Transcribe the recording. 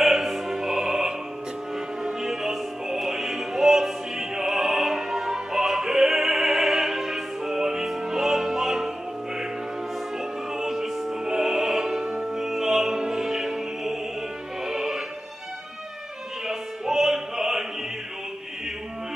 Недостоин вовсе я. Поверьте, совесть вновь порукой, супружество нам будет мукой. Я сколько ни любил бы.